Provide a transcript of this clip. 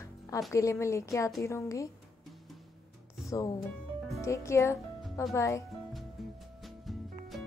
आपके लिए मैं लेके आती रहूँगी। So take care, bye bye.